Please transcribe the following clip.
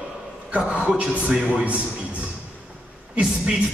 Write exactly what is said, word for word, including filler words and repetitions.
Как хочется его испить. Испить.